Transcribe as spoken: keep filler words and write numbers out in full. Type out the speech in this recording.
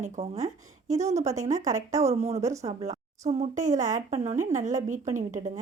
பண்ணிக்கோங்க. இது வந்து பார்த்திங்கன்னா கரெக்டாக ஒரு மூணு பேர் சாப்பிட்லாம். ஸோ முட்டை இதில் ஆட் பண்ணோடனே நல்லா பீட் பண்ணி விட்டுடுங்க.